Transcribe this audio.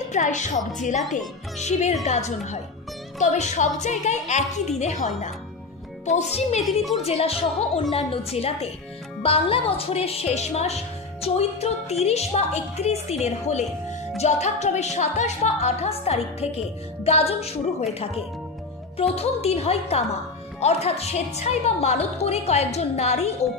প্রায় সব জেলাতেই শিবের গাজন হয়, তবে সব জায়গায় একই দিনে হয় না। পশ্চিম মেদিনীপুর জেলা সহ অন্যান্য জেলাতে বাংলা বছরের শেষ মাস চৈত্র 30 বা 31 দিনের হলে যথাক্রমে 27 বা 28 তারিখ থেকে গাজন শুরু হয়ে থাকে। প্রথম দিন হয় তামা, অর্থাৎ স্বেচ্ছায় বা মানত করে কয়েকজন নারী ও